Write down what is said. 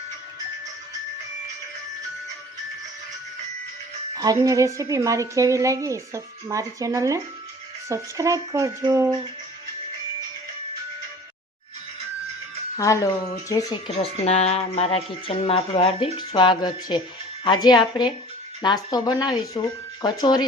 આજની રેસીપી મારી કેવી લાગી, મારી ચેનલને સબસ્ક્રાઈબ કરજો. હાલો, જય શ્રી કૃષ્ણ. મારા કિચનમાં આપણું હાર્દિક સ્વાગત છે. આજે આપણે નાસ્તો બનાવીશું કચોરી.